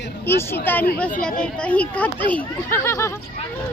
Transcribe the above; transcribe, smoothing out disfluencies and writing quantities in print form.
इशिता आणि बसल्या इथं, ही खातोय.